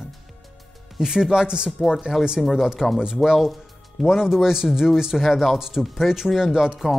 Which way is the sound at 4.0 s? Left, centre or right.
Centre.